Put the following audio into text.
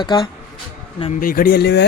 કાકા ને આમ બે ઘડિયાળ લેવા.